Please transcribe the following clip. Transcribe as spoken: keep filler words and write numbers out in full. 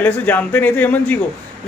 पहले से जानते नहीं थे हेमंत जी को।